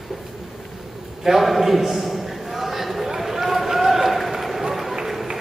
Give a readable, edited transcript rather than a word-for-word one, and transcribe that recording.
Calvin Geese.